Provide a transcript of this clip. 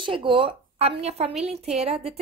Chegou, a minha família inteira